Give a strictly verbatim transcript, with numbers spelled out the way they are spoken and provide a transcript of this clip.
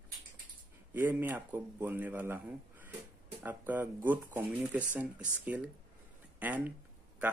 ये मैं आपको बोलने वाला हूँ। आपका good communication skill and.